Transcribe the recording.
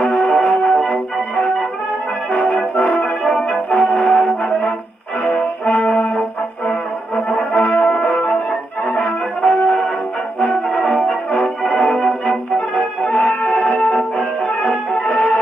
(no speech)